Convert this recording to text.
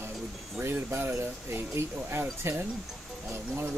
Would rate it about a 8 out of 10. Wanted